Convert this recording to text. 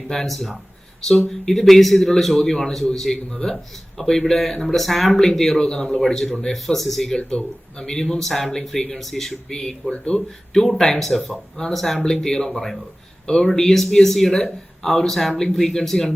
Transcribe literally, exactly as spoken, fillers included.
ബാൻഡ്സിലാണ്. So ഇത് base ചെയ്തിട്ടുള്ള ചോദ്യമാണ് ചോദിച്ചേക്കുന്നത്. അപ്പോൾ ഇവിടെ നമ്മുടെ സാമ്പിളിംഗ് തിയറം ഒക്കെ നമ്മൾ പഠിച്ചിട്ടുണ്ട്. F S is equal to, minimum sampling frequency should be equal to two times F M. അതാണ് സാമ്പിളിംഗ് തിയറം പറയുന്നത്. അപ്പോൾ ഇവിടെ D S P S സിയുടെ ആ ഒരു സാമ്പിളിംഗ് ഫ്രീക്വൻസി.